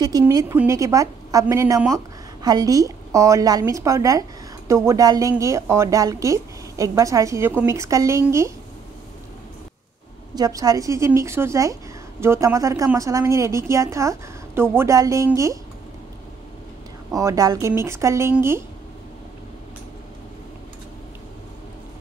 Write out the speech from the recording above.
से 3 मिनट भूनने के बाद अब मैंने नमक, हल्दी और लाल मिर्च पाउडर तो वो डाल देंगे और डाल के एक बार सारी चीज़ों को मिक्स कर लेंगे। जब सारी चीज़ें मिक्स हो जाए, जो टमाटर का मसाला मैंने रेडी किया था तो वो डाल देंगे और डाल के मिक्स कर लेंगे।